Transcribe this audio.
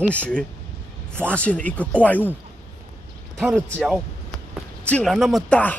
同学发现了一个怪物，他的脚竟然那么大。